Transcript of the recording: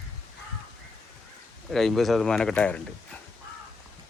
ഒരു 50% ടയറുണ്ട്.